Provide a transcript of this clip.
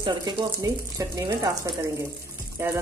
तड़के को अपनी चटनी में ट्रांसफर करेंगे।